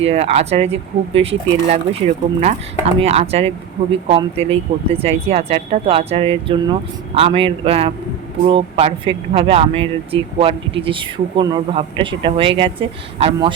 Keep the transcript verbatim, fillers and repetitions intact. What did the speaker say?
আচারে যে খুব বেশি তেল লাগবে সেরকম না, আমি আচারে খুবই কম তেলেই করতে চাইছি আচারটা। তো আচারের জন্য আমের পুরো পারফেক্টভাবে আমের যে কোয়ান্টিটি, যে শুকোনোর ভাবটা সেটা হয়ে গেছে। আর মশলা।